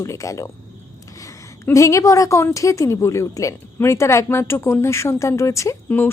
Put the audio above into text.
চলে গেল। ভেঙে পড়া কণ্ঠে তিনি বলে উঠলেন। মৃতার একমাত্র কন্যা সন্তান রয়েছে।